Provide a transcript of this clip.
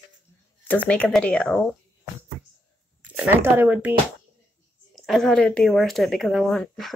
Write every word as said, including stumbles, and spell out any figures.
Just make a video. And I thought it would be, I thought it'd be worth it because I want,